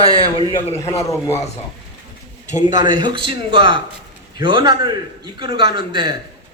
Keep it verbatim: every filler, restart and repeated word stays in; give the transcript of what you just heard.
원력을 하나로 모아서 종단의 혁신과 변화를 이끌어가는데.